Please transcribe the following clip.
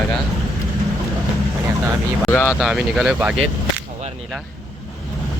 बघा. आणि आता आम्ही बघा, आता आम्ही निघालोय बागेत फवारणीला.